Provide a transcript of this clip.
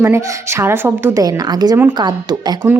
মানে সারা শব্দ দেয় না। আগে যেমন কাঁদতো, এখন।